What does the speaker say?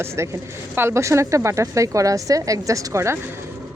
আছে দেখেন, পাল বসানো একটা বাটারফ্লাই করা আছে, অ্যাডজাস্ট করা।